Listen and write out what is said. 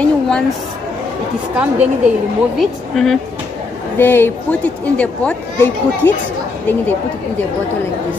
Then once it is come, then they remove it. They put it in the pot, they cook it, then they put it in the bottle like this.